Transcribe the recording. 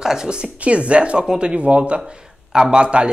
Cara, se você quiser sua conta de volta, a batalha.